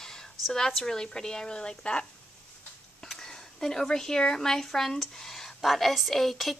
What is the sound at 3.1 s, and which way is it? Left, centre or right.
A woman's voice, centre.